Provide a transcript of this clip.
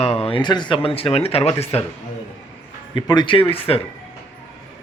Insurance సంబంధించినవన్నీ తర్వాత ఇస్తారు. ఇప్పుడు ఇచ్చేవి ఇస్తారు.